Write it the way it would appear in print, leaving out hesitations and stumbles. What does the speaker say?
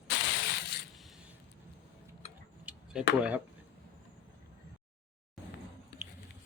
ใส่ถ้วยครับ